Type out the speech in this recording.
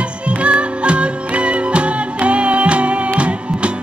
の奥まで。